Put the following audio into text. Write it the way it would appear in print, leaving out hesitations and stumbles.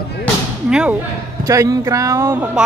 ញ៉ៅចេញក្រៅមក។